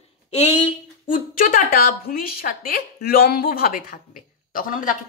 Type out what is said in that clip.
এই উচ্চতাটা ভূমির সাথে লম্বভাবে থাকবে, তখন আমরা তাকে